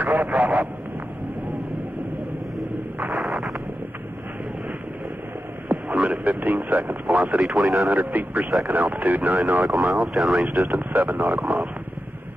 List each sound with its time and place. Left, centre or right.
0.0 s vehicle: right
5.9 s speech: right
7.4 s speech: centre
7.9 s speech: right
9.8 s speech: centre
10.7 s a man's voice: right